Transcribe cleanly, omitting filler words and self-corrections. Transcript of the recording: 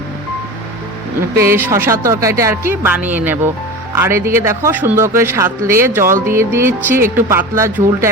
শশার তরকারিটা আর কি বানিয়ে নেব। আর এদিকে দেখো সুন্দর করে সাতলে জল দিয়ে দিয়েছি, একটু পাতলা ঝোল।